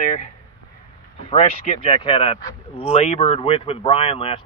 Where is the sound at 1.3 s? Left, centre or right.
Left.